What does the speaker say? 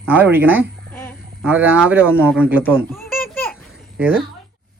നാളെ ഒഴിക്കണേ. നാളെ രാവിലെ വന്ന് നോക്കണം കിളുത്തോന്ന്. ഏത്?